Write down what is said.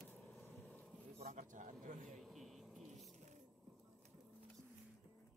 Ini kurang kerjaan. Iya, iki.